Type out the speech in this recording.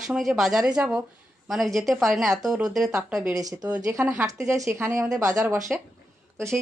সময় যে বাজারে যাব মানে যেতে পারি না, এত রোদের তাপটা বেড়েছে। তো যেখানে হাঁটতে যাই সেখানেই আমাদের বাজার বসে। তো সেই।